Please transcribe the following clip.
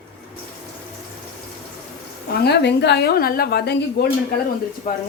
வாங்க, வெங்காயம் நல்லா வதங்கி கோல்டன் கலர் வந்துருச்சு பாருங்க.